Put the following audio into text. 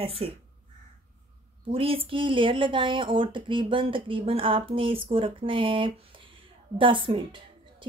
ऐसे पूरी इसकी लेयर लगाएं और तकरीबन आपने इसको रखना है 10 मिनट।